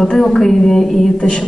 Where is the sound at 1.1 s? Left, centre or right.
Left.